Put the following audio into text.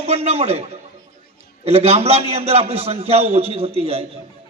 પણ ન મળે. એટલે ગામડાની અંદર આપણી સંખ્યાઓ ઓછી થતી જાય છે.